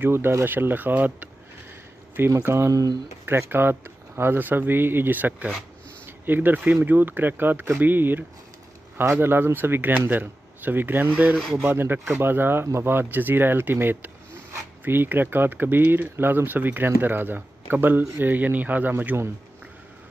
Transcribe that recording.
موجود هذا شلخات في مكان كراكات، هذا سوي يجي سكر. يقدر في موجود كراكات كبير، هذا لازم سوي جراندر، سوي جراندر وبعدين ركب هذا مواد جزيرة التيميت. في كراكات كبير لازم سوي جراندر هذا قبل، يعني هذا مجون.